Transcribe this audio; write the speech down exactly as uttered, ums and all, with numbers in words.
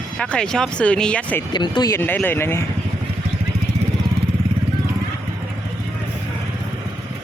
ถ้าใครชอบซื้อนี่ยัดใส่เต็มตู้เย็นได้เลยนะเนี่ย